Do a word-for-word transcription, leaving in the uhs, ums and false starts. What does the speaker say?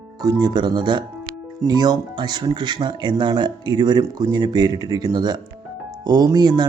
കുഞ്ഞ് പിറന്നത്. നിയോം അശ്വിൻ കൃഷ്ണ എന്നാണ് ഇരുവരും കുഞ്ഞിന് പേരിട്ടിരിക്കുന്നത്. ഓമി എന്നാണ്.